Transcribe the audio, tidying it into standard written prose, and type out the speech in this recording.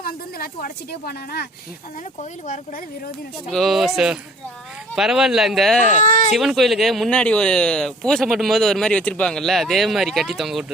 வந்து வந்து எல்லாத்தையும் உடச்சிட்டே போனானா, அதனால கோயிலுக்கு வரக்கூடாது, விரோதி. ஓ சார், பரவாயில்ல. இந்த சிவன் கோயிலுக்கு முன்னாடி ஒரு பூசை மட்டும் போது ஒரு மாதிரி வச்சிருப்பாங்கல்ல, அதே மாதிரி கட்டி தொங்க விட்டு.